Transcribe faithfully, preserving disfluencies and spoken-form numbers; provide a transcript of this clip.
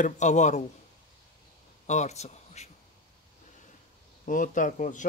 Аваров. Аварцев. Вот так вот.